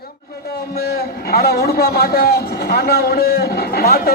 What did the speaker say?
ஆனா உடுப்பா மாட்ட, அண்ணா விடு மாட்டை.